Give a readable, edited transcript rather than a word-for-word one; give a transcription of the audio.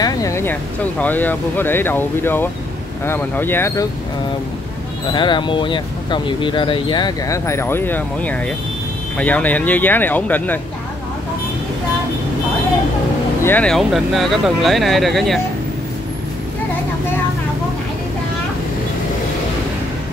Nha cả nhà, số điện thoại Phương có để đầu video á, mình hỏi giá trước rồi hãy ra mua nha. Không nhiều khi ra đây giá cả thay đổi mỗi ngày á. Mà dạo này hình như giá này ổn định rồi. Giá này ổn định có tuần lễ nay rồi cả nhà.